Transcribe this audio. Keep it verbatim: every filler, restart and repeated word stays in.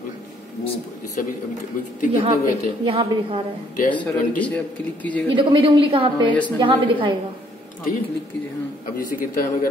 वो जैसे अभी अभी कितने कितने यहाँ पे हुए थे? यहाँ पे दिखा रहा है। Ten twenty. आप क्लिक कीजिएगा। ये देखो मेरी उंगली कहाँ पे, हाँ, यहाँ पे दिखाएगा। ठीक है, क्लिक कीजिए। हाँ, अब जैसे कितना हमें।